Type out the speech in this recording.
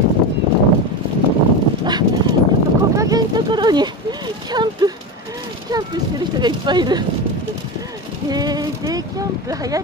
あ、やっぱ木陰のところにキャンプしてる人がいっぱいいる。へえ、デイキャンプ流行。